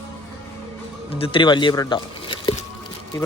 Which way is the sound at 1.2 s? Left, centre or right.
Centre.